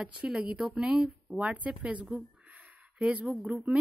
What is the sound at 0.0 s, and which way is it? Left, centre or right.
A woman's voice, centre.